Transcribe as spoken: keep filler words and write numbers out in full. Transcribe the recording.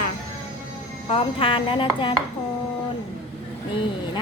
พร้อมทานแล้วนะจ๊ะทุกคน นี่นะ